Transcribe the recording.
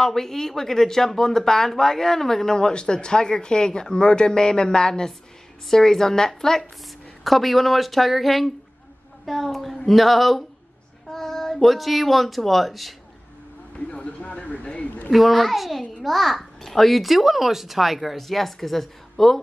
While we eat, we're going to jump on the bandwagon and we're going to watch the Tiger King Murder, Mayhem and Madness series on Netflix. Cobby, you want to watch Tiger King? No. No? What do you want to watch? You know, there's not every day that You want to watch? Oh, you do want to watch the Tigers? Yes, because there's... Oh.